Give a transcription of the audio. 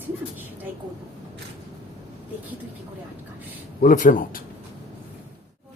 না, আমি সেটাই করবো। দেখি তুই কি করে আটকাস। বলে ফ্রেম আউট।